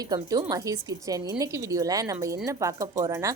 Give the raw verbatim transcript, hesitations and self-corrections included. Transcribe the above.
Welcome to Mahi's Kitchen. இன்றைக்கி வீடியோவில் நம்ம என்ன பார்க்க போகிறோன்னா,